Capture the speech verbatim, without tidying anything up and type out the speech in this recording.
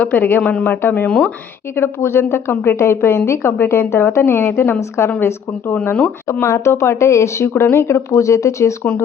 పెరిగామన్నమాట మేము. ఇక్కడ పూజ అంతా కంప్లీట్ అయిపోయింది. కంప్లీట్ అయిన తర్వాత నేనైతే నమస్కారం వేసుకుంటూ ఉన్నాను. మాతో పాటే యశి కూడాను ఇక్కడ పూజ అయితే చేసుకుంటూ.